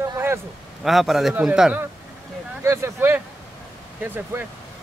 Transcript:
Eso. Ajá, para despuntar. ¿Qué se fue? ¿Qué se fue?